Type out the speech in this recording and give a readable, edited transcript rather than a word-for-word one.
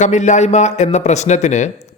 ഉറക്കമില്ലായ്മ എന്ന പ്രശ്നത്തിന്